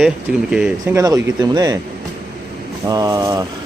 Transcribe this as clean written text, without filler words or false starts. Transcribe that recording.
지금 이렇게 생겨나고 있기 때문에.